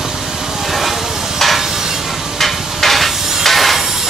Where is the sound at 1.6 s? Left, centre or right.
Centre.